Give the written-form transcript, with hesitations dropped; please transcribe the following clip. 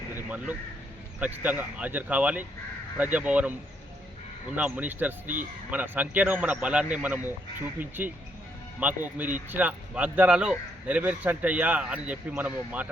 మనులు ఖచ్చితంగా హాజరు కావాలి. ప్రజాభవనం ఉన్న మినిస్టర్స్ని మన సంఖ్యను, మన బలాన్ని మనము చూపించి మాకు మీరు ఇచ్చిన వాగ్దానాలు నెరవేర్చంటయ్యా అని చెప్పి మనము.